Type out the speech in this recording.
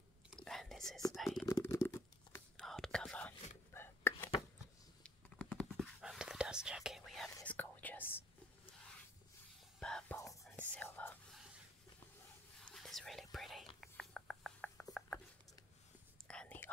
And this is a hardcover book. Under the dust jacket we have this gorgeous purple and silver. It's really pretty. And the